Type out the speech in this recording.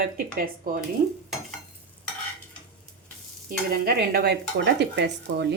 వైపు తిప్పేసుకోవాలి. ఈ విధంగా రెండో వైపు కూడా తిప్పేసుకోవాలి.